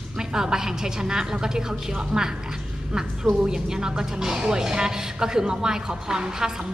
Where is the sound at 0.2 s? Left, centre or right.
Centre.